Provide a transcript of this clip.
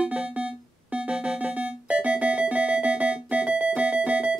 (no speech)